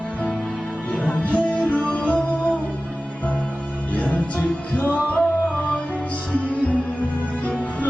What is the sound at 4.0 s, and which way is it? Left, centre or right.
Music, left.